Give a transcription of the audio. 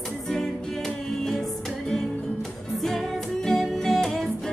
Сіздерге ес бөлең, сезім емес.